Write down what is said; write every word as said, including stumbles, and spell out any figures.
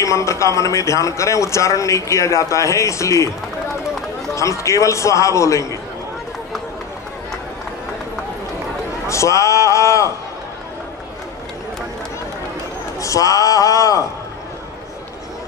मंत्र का मन में ध्यान करें, उच्चारण नहीं किया जाता है, इसलिए हम केवल स्वाहा बोलेंगे। स्वाहा स्वाहा।